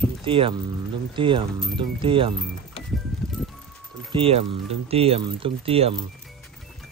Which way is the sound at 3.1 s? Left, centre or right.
Centre.